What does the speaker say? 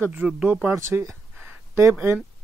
जो दो पार्ट्स है, टेप एंड।